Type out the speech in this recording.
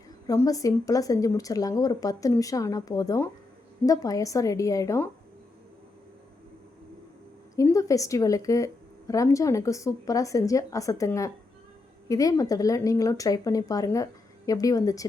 ரொம்ப சிம்பிளாக செஞ்சு முடிச்சிடலாங்க. ஒரு 10 நிமிஷம் ஆனால் போதும், இந்த பாயசம் ரெடி ஆகிடும். இந்த ஃபெஸ்டிவலுக்கு ரம்ஜானுக்கு சூப்பராக செஞ்சு அசத்துங்க. இதே மெத்தடில் நீங்களும் ட்ரை பண்ணி பாருங்கள், எப்படி வந்துச்சு.